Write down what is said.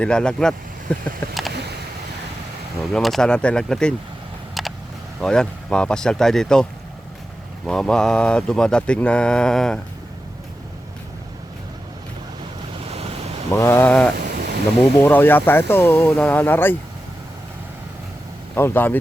Nilalagnat. Huwag naman sana tayo lagnatin. O ayan, mapasyal tayo dito. Mga dumadating na mga namumuraw yata ito, nananaray. Oh, dami.